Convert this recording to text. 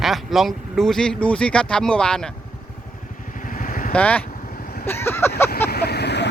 อ่ะลองดูสิดูสิครับทำเมื่อวานอ่ะ ใช่ไหม